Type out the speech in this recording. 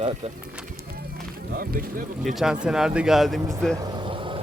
Zaten. Geçen senelerde geldiğimizde.